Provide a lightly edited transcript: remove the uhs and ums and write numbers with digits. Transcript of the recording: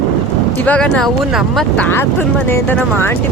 ಇವಾಗ ನಾವು ನಮ್ಮ ತಾತನ ಮನೆಯಿಂದ ನಮ್ಮ ಆಂಟಿ.